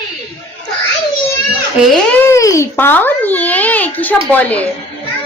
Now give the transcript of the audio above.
এই পা নিয়ে কি সব বলে।